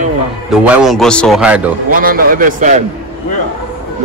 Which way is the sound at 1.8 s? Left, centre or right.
Right.